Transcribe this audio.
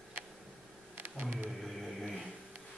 Ой-ой-ой-ой-ой.